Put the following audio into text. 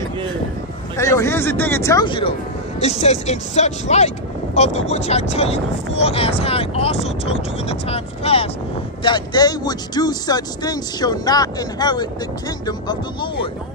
Yeah. Hey, yo, here's the thing it tells you, though. It says, in such like of the which I tell you before, as I also told you in the times past, that they which do such things shall not inherit the kingdom of the Lord.